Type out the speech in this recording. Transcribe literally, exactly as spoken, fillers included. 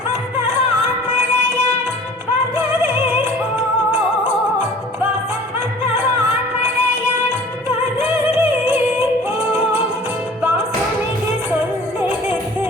வந்த வான்மழையாய் வரவேற்போம். வாசல் வந்த வான்மழையாய் வரவேற்போம். வாசமிகு சொல்லெடுத்து.